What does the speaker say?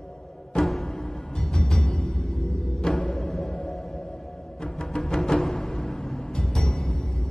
(no speech)